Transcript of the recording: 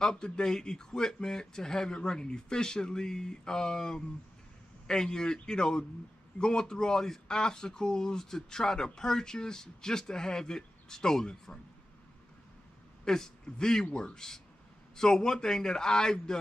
Up-to-date equipment to have it running efficiently, and you're, going through all these obstacles to try to purchase just to have it stolen from you. It's the worst. So one thing that I've